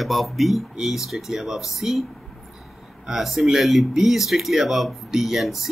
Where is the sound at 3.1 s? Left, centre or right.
Centre.